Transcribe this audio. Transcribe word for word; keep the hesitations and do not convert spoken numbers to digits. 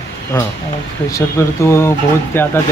हाँ। और फ्रेशर पर तो बहुत ज़्यादा।